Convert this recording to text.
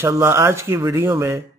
इंशाअल्लाह आज की वीडियो में।